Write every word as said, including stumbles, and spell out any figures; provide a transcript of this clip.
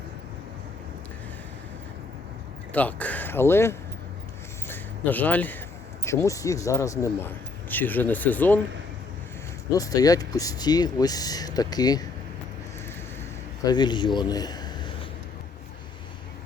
Так, але, на жаль, чомусь їх зараз немає. Чи вже не сезон, ну, стоять пусті ось такі павільйони.